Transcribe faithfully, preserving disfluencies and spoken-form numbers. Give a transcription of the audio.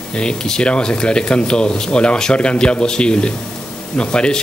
Eh, quisiéramos que se esclarezcan todos, o la mayor cantidad posible. Nos parece.